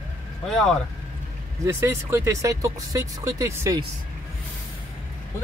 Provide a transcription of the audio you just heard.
Olha a hora. 16h57, tô com 156.